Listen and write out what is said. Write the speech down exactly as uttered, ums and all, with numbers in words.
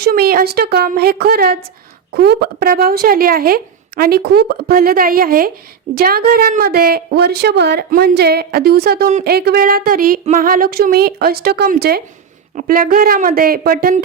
लक्ष्मी अष्टकम हे खरंच खूप प्रभावशाली आहे आणि खूप फलदायी आहे. ज्या घरांमध्ये वर्षभर म्हणजे दिवसातून एक वेळा तरी महालक्ष्मी अष्टकमचे आपल्या घरामध्ये पठण.